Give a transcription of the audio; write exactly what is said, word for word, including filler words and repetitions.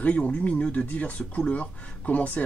Rayons lumineux de diverses couleurs commençaient.